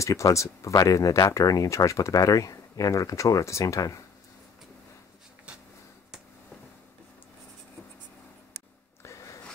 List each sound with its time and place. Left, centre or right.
0.0 s speech: left
9.0 s zipper: left